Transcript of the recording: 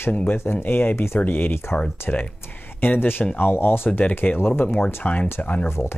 With an AIB 3080 card today. In addition, I'll also dedicate a little bit more time to undervolting.